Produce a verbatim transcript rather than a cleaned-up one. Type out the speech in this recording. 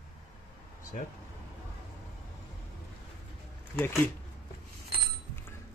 Certo? E aqui.